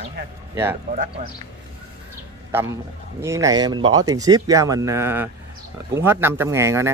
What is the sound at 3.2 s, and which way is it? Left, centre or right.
Speech, centre.